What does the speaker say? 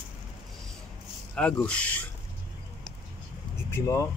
À gauche, du piment.